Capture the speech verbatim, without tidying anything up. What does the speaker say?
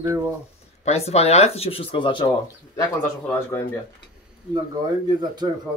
Było. Panie Stefanie, ale jak to się wszystko zaczęło? Jak pan zaczął hodować gołębie? No gołębie zacząłem.